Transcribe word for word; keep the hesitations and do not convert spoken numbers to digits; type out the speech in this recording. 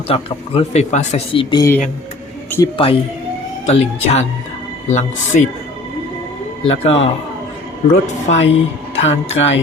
ต่อกับรถไฟฟ้าสายสีแดง ที่ไป ตลิ่งชัน รังสิต แล้วก็ รถไฟทางไกล